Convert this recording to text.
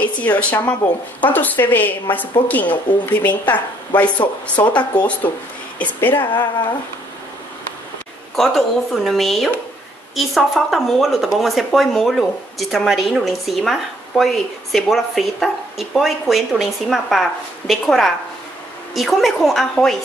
Esse chama bom. Quando você vê mais um pouquinho, o pimenta vai soltar gosto. Espera. Corta o ovo no meio. E só falta molho, tá bom? Você põe molho de tamarindo lá em cima, põe cebola frita e põe coentro lá em cima para decorar. E come com arroz.